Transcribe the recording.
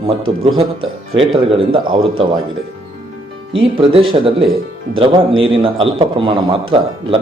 ಮತ್ತು ಬೃಹತ್ ಕ್ರೇಟರ್ಗಳಿಂದ ಆವೃತವಾಗಿದೆ. ಈ ಪ್ರದೇಶದಲ್ಲಿ ದ್ರವ ನೀರಿನ ಅಲ್ಪ ಪ್ರಮಾಣ ಮಾತ್ರ.